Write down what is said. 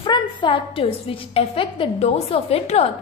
Different factors which affect the dose of a drug.